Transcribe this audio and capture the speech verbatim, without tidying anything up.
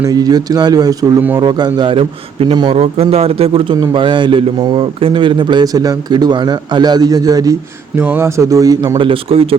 ഇരുപത്തിനാല് വയസ്സുള്ളൂ മൊറോക്കൻ താരം. പിന്നെ മൊറോക്കൻ താരത്തെക്കുറിച്ചൊന്നും പറയാനില്ലല്ലോ. മൊറോക്കയിൽ നിന്ന് വരുന്ന പ്ലേയേഴ്സ് എല്ലാം കിടുവാണ്. അലാദി ജജാരി, നോഹ സദൗയി, നമ്മുടെ ലെസ്കോവിച്ച്.